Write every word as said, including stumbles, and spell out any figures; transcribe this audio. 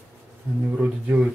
Они вроде делают.